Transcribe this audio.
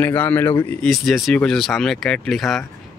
अपने गांव में लोग इस जेसीबी को जो सामने कैट लिखा।